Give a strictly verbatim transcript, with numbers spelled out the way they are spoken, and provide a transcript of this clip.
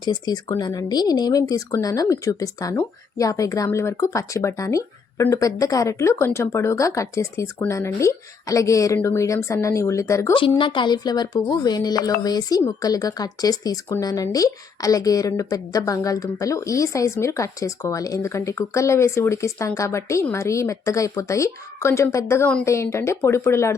చేసి తీసుకున్నానండి. నేను ఏమేమి తీసుకున్నానో మీకు చూపిస్తాను. యాభై గ్రాముల వరకు పచ్చి బఠానీ, రెండు పెద్ద క్యారెట్లు కొంచెం పొడవుగా కట్ చేసి తీసుకున్నానండి. అలాగే రెండు మీడియం సన్నని ఉల్లి తరుగు, చిన్న కాలీఫ్లవర్ పువ్వు వేనిళ్ళలో వేసి ముక్కలుగా కట్ చేసి తీసుకున్నానండి. అలాగే రెండు పెద్ద బంగాళదుంపలు, ఈ సైజ్ మీరు కట్ చేసుకోవాలి, ఎందుకంటే కుక్కర్లో వేసి ఉడికిస్తాం కాబట్టి మరీ మెత్తగా అయిపోతాయి. కొంచెం పెద్దగా ఉంటే ఏంటంటే పొడి పొడిలాడుతూ.